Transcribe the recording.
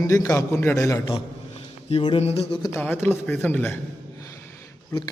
കാക്കൂറിന്റെ ഇടയിലാട്ടോ ഈ വീട് വരുന്നത്. ഇതൊക്കെ താഴത്തുള്ള സ്പേസ് ഉണ്ടല്ലേ. നമ്മൾ.